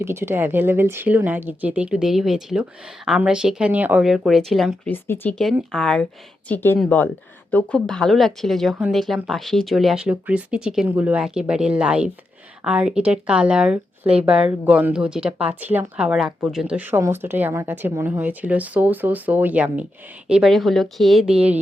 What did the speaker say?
কিছুটা অ্যাভেলেবেল ছিল না, যেতে একটু দেরি হয়েছিল। আমরা সেখানে অর্ডার করেছিলাম ক্রিসপি চিকেন আর চিকেন বল। তো খুব ভালো লাগছিল যখন দেখলাম পাশেই চলে আসলো ক্রিসপি চিকেনগুলো একেবারে লাইভ। আর এটার কালার, ফ্লেভার, গন্ধ যেটা পাচ্ছিলাম খাওয়ার আগ পর্যন্ত সমস্তটাই আমার কাছে মনে হয়েছিল so so so yummy. এবারে হলো খেয়ে দিয়ে।